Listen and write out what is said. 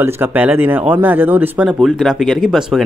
College का पहला दिन है और मैं आ जाता हूँ रिस्पना पुल ग्राफिक की बस पकड़ने।